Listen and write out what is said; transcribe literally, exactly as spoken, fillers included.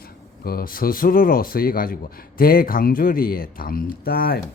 그 서술어로 쓰여 가지고 대강조리에 담다.